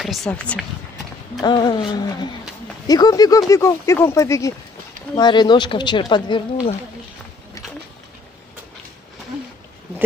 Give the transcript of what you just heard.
Красавцы. Бегом, бегом, бегом, бегом, побеги. Мария ножка вчера подвернула.